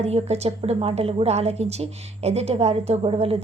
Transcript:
యొక్క చెప్పుడు మాటలు కూడా ఆలకించి ఎదుటి వారితో గొడవలు.